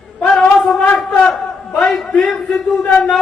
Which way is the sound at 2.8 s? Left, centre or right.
Left.